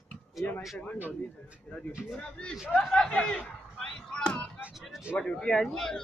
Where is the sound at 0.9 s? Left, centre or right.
Right.